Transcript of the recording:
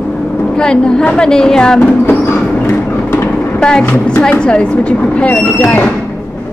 Okay, now how many bags of potatoes would you prepare in a day?